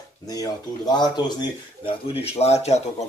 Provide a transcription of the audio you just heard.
néha tud változni, de hát úgyis látjátok a